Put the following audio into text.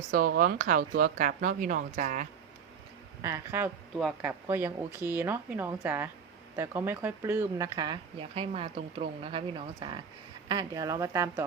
2เข่าตัวกลับเนาะพี่น้องจ๋า เข้าตัวกลับก็ยังโอเคเนาะพี่น้องจ๋าแต่ก็ไม่ค่อยปลื้มนะคะ อยากให้มาตรงๆนะคะ พี่น้องจ๋า เดี๋ยวเรามาตามต่อ